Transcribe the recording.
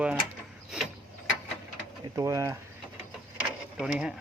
ตัวนี้ฮะ